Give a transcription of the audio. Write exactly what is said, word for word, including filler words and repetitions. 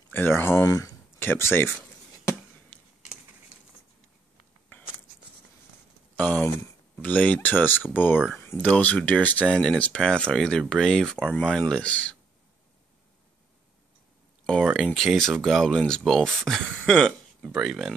Is our home kept safe? Um, Bladetusk Boar. Those who dare stand in its path are either brave or mindless. Or in case of goblins, both. Brave and